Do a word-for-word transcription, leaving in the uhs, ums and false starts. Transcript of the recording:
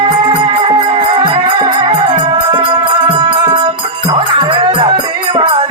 అవునా?